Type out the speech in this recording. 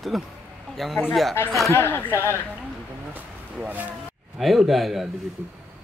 Yang mulia. Ayo udah ada di situ.